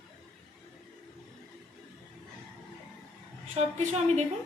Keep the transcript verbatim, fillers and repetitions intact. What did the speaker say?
সব কিছু আমি দেখুন।